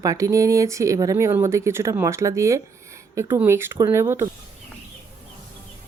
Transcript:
বাটি নিয়ে নিয়েছি। এবার আমি ওর মধ্যে কিছুটা মশলা দিয়ে একটু মিক্সড করে নেব। তো।